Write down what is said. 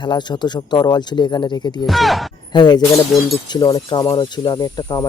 খেলার যত সব তরোয়াল ছিল এখানে রেখে দিয়েছে। হ্যাঁ গাইজ, এখানে বন্দুক ছিল, অনেক কামানও ছিল। আমি একটা কামান।